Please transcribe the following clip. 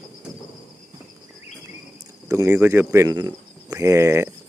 ตรงนี้ก็จะเป็นแพ